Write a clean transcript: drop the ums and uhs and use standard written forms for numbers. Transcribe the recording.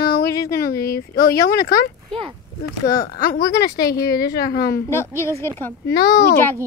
No, we're just gonna leave. Oh, y'all wanna come? Yeah. Let's go. We're gonna stay here. This is our home. No, you guys gotta come. No. We dragging.